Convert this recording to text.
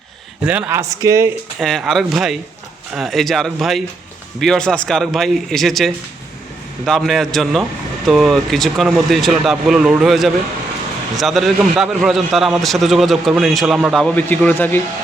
দেখেন আজকে আরেক ভাই, এই যে আরেক ভাই বিয়ার্স, আজকে আরেক ভাই এসেছে ডাব নেওয়ার জন্য। তো কিছুক্ষণের মধ্যে ইনশাল্লাহ ডাবগুলো লোড হয়ে যাবে। যাদের এরকম ডাবের প্রয়োজন তারা আমাদের সাথে যোগাযোগ করবেন, ইনশাল্লাহ আমরা ডাবও বিক্রি করে থাকি।